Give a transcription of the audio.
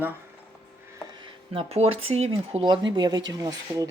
На порції він холодний, бо я витягнула з холодильника.